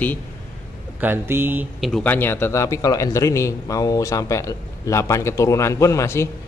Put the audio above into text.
diganti indukannya. Tetapi kalau Endler ini mau sampai 8 keturunan pun masih